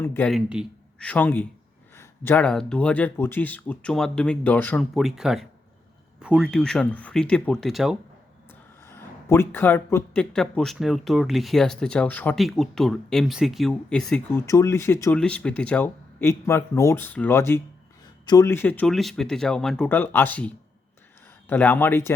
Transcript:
Guarantee. সঙ্গে যারা 2025 উচ্চ মাধ্যমিক দর্শন পরীক্ষার ফুল টিউশন ফ্রিতে পড়তে চাও, পরীক্ষার প্রত্যেকটা প্রশ্নের উত্তর লিখে আসতে চাও, সঠিক উত্তর এমসিকিউ, এসিকিউ 40-এ 40 পেতে চাও, 8 mark notes, logic 40-এ 40 পেতে চাও, মানে টোটাল 80, তাহলে আমার এই।